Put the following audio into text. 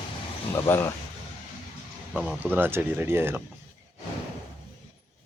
இந்த பாருங்கள், நம்ம புதினா செடி ரெடி ஆயிரும்.